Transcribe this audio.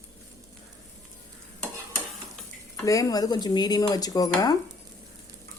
Flame வந்து கொஞ்சம் மீடியமாக வச்சுக்கோங்க.